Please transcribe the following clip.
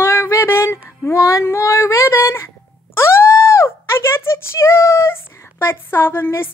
More ribbon, one more ribbon. Ooh, I get to choose. Let's solve a mystery.